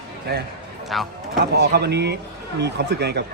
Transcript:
ใช่ เอา ครับผอครับวันนี้มีความรู้สึกยังไงกับ